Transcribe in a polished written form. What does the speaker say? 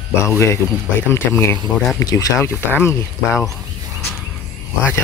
Bao ghê cũng 700-800 ngàn, bao đáp 1,6 triệu, 1,8 triệu bao. Quá trời.